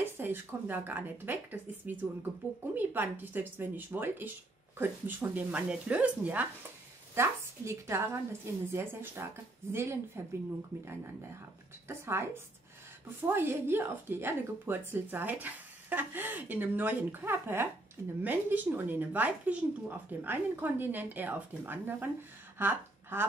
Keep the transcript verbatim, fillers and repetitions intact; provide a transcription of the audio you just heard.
Ich komme da gar nicht weg. Das ist wie so ein Gummiband. Ich, selbst wenn ich wollte, ich könnte mich von dem Mann nicht lösen, ja. Das liegt daran, dass ihr eine sehr, sehr starke Seelenverbindung miteinander habt. Das heißt, bevor ihr hier auf die Erde gepurzelt seid, in einem neuen Körper, in einem männlichen und in einem weiblichen, du auf dem einen Kontinent, er auf dem anderen, habt, haben